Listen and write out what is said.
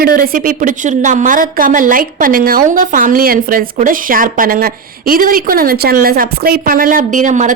என்னோட ரெசிபி பிடிச்சிருந்தா மறக்காம லைக் பண்ணுங்க. உங்க family and friends கூட ஷேர் பண்ணுங்க. இது வரைக்கும் நம்ம சேனலை சப்ஸ்கிரைப் பண்ணல அப்படின்னா.